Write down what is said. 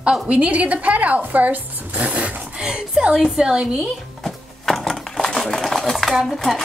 Oh, we need to get the pet out first. Silly, silly me. Let's grab the pet.